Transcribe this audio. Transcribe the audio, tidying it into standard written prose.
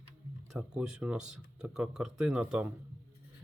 Так, ось у нас така картина там.